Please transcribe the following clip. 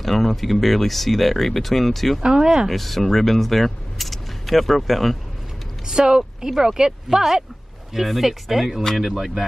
I don't know if you can barely see that right between the two. Oh yeah. There's some ribbons there. Yep, broke that one. So he broke it, but he fixed it. I think it landed like that.